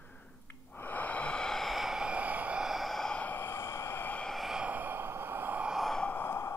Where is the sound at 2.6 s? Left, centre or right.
Centre.